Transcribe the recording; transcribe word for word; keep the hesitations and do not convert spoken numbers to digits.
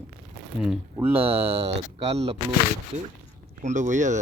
ம். உள்ள காலில் புழுவை வச்சு கொண்டு போய் அதை.